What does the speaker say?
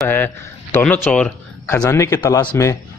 है। दोनों चोर खजाने की तलाश में।